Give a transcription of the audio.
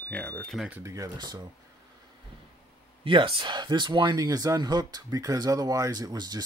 Yeah, they're connected together. So yes, this winding is unhooked because otherwise it was just